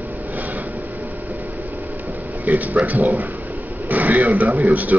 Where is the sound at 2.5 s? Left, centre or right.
Right.